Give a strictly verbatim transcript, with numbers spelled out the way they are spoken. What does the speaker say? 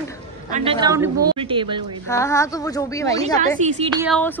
Underground वो table हुए। हाँ हाँ, तो वो जो भी है वहीं जहाँ पे सी सी डी है और।